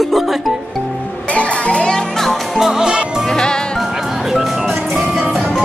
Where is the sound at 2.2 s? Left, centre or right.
Centre.